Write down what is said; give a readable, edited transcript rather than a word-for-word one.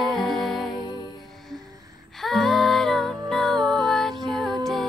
I don't know what you did.